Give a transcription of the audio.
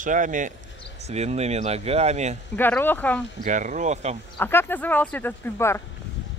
Ушами, свиными ногами. Горохом. Горохом. А как назывался этот бар?